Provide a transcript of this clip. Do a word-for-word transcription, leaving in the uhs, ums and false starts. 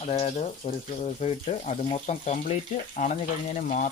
അതായത് ഒരു ദിവസം ഇട്ട് അത് മൊത്തം കംപ്ലീറ്റ് അണഞ്ഞു കഴിഞ്ഞതിന് മാത്രം.